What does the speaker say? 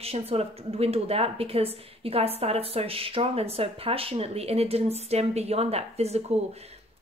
Sort of dwindled out because you guys started so strong and so passionately, and it didn't stem beyond that physical